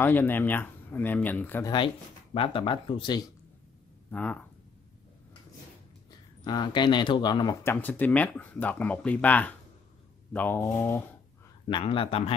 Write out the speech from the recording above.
Nói cho anh em nha, anh em nhìn có thể thấy bát là bát Fuji đó. Cây này thu gọn là 100 cm, đọt là 1 ly 3, độ nặng là tầm.